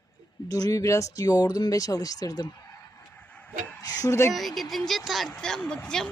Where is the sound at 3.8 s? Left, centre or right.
Left.